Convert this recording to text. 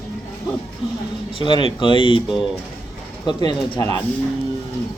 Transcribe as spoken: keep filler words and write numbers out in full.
Sugar를 거의 뭐 커피에는 잘 안.